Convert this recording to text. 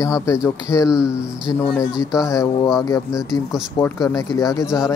यहाँ पे जो खेल जिन्होंने जीता है वो आगे अपने टीम को सपोर्ट करने के लिए आगे जा रहे हैं।